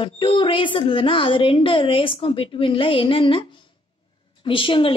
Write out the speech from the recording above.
Two race இருந்ததுன்னா அது ரெண்டு ரேஸ்க்கும் பிட்வீனில் என்னென்ன விஷயங்கள்.